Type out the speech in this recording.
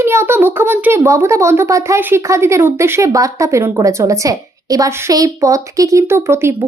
প্রতিনিয়ত মুখ্যমন্ত্রী মমতা বন্দ্যোপাধ্যায় শিক্ষার্থীদের উদ্দেশ্যে বার্তা প্রেরণ করে চলেছে। এবার সেই পথকে কিন্তু প্রতি